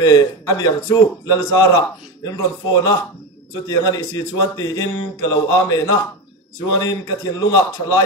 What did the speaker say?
Ve aniang chu Lalzara in rawn phone a, chutiang anih si chuan tiin ka lo amen a, chuanin ka thinlungah thalai.